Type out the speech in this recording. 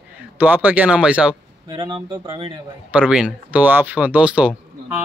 तो आपका क्या नाम भाई साहब? मेरा नाम तो प्रवीण है भाई। प्रवीण, तो आप दोस्त हो? हाँ।